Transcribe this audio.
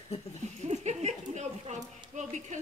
No problem. Well, because.